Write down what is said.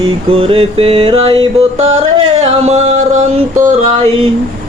করে ফেরাইব তারে আমার অন্তরাই।